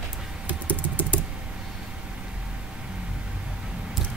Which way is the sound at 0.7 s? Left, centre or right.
Left.